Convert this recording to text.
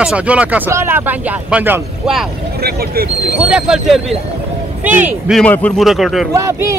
Kassa, Jola Kassa. Joola Bandial. Bandial. Waaw. Pour récolteur bi la. Fii. Bii mooy pour bu récolteur bi. Waaw, bii.